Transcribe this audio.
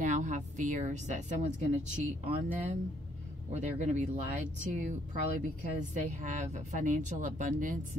Now have fears that someone's going to cheat on them or they're going to be lied to, probably because they have financial abundance.